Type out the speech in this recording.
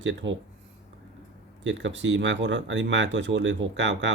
76 7 กับ 4 มาคนละอันนี้มาตัวโชว์เลย 6 9 9